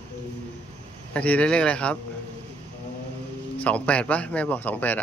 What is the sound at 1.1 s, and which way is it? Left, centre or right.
Speech, centre.